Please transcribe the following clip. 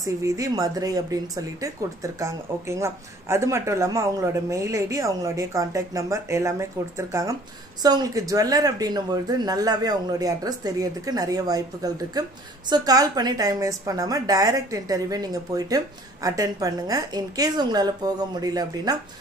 வீதி, மதுரை அப்படின்னு சொல்லிட்டு கொடுத்துருக்காங்க. ஓகேங்களா? அது மட்டும் இல்லாமல் அவங்களோட மெயில் ஐடி, அவங்களுடைய கான்டாக்ட் நம்பர் எல்லாமே கொடுத்துருக்காங்க. ஸோ உங்களுக்கு ஜுவல்லர் அப்படின்னும் பொழுது நல்லாவே அவங்களுடைய அட்ரஸ் தெரியறதுக்கு நிறைய வாய்ப்புகள் இருக்குது. ஸோ கால் பண்ணி டைம் வேஸ்ட் பண்ணாமல் டைரக்ட் இன்டர்வியூ நீங்கள் போயிட்டு அட்டன் பண்ணுங்கள். இன்கேஸ் உங்களால் போக முடியல அப்படின்னா